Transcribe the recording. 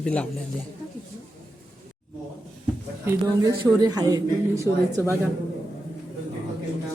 बी लावलेले. ही डोंगेश्वरी आहे, डोंगेश्वरीचं बघा.